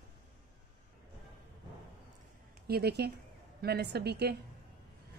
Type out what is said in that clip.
ये देखिए मैंने सभी के।